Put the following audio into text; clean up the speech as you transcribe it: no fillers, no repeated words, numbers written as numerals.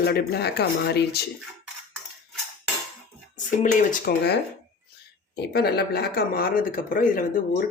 நல்லா அப்படியே பிளாக்காக மாறிடுச்சு. சிம்லேயே வச்சுக்கோங்க. இப்போ நல்லா பிளாக்காக மாறினதுக்கப்புறம் இதில் வந்து 1